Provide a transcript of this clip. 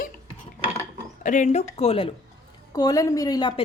2 కోలలు. కోలలు మీరు ఇలా